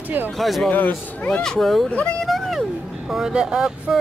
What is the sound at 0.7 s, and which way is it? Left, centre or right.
Speech, left.